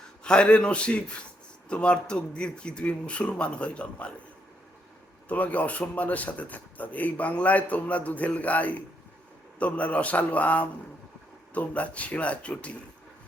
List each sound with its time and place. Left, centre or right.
0.3 s a man's voice: centre
5.3 s speech: left